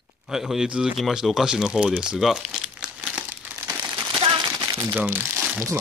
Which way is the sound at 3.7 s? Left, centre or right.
Right.